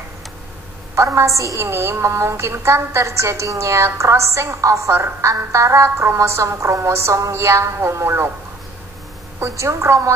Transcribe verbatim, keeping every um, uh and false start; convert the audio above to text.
Formasi ini memungkinkan terjadinya crossing over antara kromosom-kromosom yang homolog. Ujung kromosom.